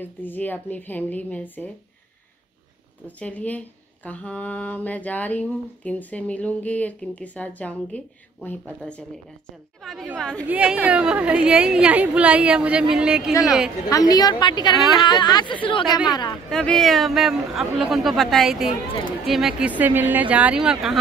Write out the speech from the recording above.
दीजिए अपनी फैमिली में से। तो चलिए, कहाँ मैं जा रही हूँ, किन से मिलूँगी और किन के साथ जाऊँगी, वहीं पता चलेगा। चल यही यहीं बुलाई है मुझे मिलने के लिए। हम new year party करेंगे, आज से शुरू हो गया हमारा। तभी मैं आप लोगों को बताई थी कि मैं किससे मिलने जा रही हूँ और कहाँ।